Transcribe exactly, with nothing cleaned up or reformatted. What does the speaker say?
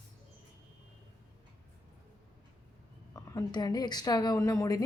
అంతే అండి. ఎక్స్ట్రాగా ఉన్న ముడిని.